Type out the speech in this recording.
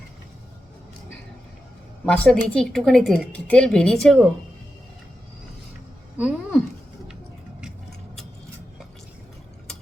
মাছটা দিয়েছি একটুখানি তেল, কি তেল বেরিয়েছে গো।